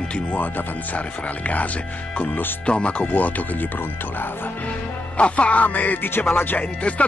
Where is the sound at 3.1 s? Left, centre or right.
Left.